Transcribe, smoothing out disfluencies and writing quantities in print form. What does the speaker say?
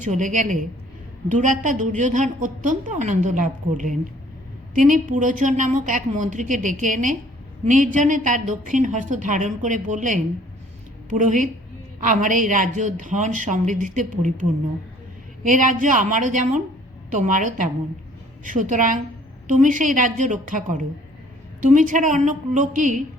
চলে গেলে দুরাত্মা দুর্যোধন অত্যন্ত আনন্দ লাভ করলেন। তিনি পুরোচন নামক এক মন্ত্রীকে ডেকে এনে নির্জনে তার দক্ষিণ হস্ত ধারণ করে বললেন, পুরোহিত, আমার এই রাজ্য ধন সমৃদ্ধিতে পরিপূর্ণ। এই রাজ্য আমারও যেমন, তোমারও তেমন। সুতরাং তুমি সেই রাজ্য রক্ষা করো। তুমি ছাড়া অন্য লোকই।